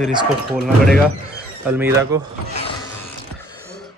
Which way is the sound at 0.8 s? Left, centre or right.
Centre.